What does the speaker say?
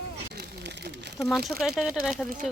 তো মাংস কেটে কেটে রেখা দিচ্ছি।